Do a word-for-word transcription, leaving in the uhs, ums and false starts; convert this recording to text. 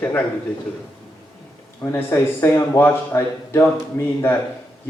จะนั่งอยู่เฉย When I say stay on watch, I don't mean that.